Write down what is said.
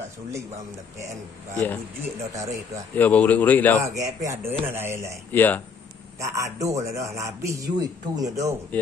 Sulik bang mandapekan, babujuik lo taruih tu ah. Ya, baurek-urek lah. Ah, gek pe ado nan lain lai. Ya. Tak ado lah doh, lah abih yu itunyo doh. Ya.